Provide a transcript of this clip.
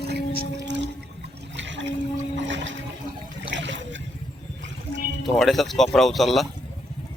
थोड्यासाच कोपरा उचलला.